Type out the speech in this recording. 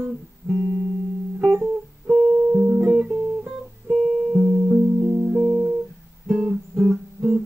(no speech)